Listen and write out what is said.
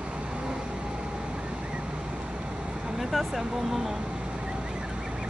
Ah, maintenant, c'est un bon moment.